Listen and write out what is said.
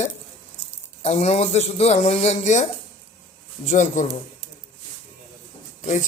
অ্যালুমিনিয়ামের মধ্যে শুধু অ্যালুমিনিয়াম দিয়ে জয়েন করব। তো এই।